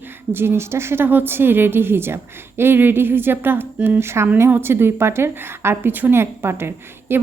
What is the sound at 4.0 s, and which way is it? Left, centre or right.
Speech, right.